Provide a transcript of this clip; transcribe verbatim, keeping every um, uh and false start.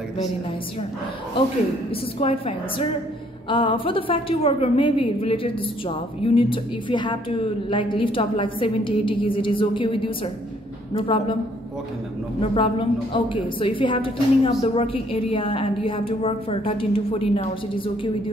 Very nice, sir. Okay, this is quite fine, sir. Uh, for the factory worker, maybe related to this job, you need to, if you have to like lift up like seventy, eighty kilograms, it is okay with you, sir? No problem? Okay, ma'am. No, No problem? No. Okay, so if you have to cleaning up the working area and you have to work for thirteen to fourteen hours, it is okay with you?